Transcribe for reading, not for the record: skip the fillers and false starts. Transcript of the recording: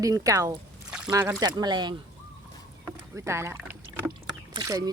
ดินเก่ามากำจัดแมลง อุ้ยตายแล้ว ถ้าเกิดมี